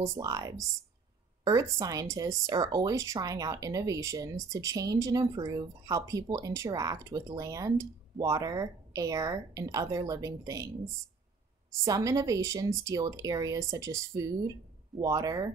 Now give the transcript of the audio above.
Lives. Earth scientists are always trying out innovations to change and improve how people interact with land, water, air, and other living things. Some innovations deal with areas such as food, water,